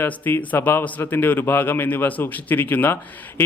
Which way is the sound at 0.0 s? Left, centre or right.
Left.